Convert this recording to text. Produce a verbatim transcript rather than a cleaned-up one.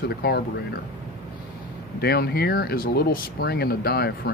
To the carburetor. Down here is a little spring in the diaphragm.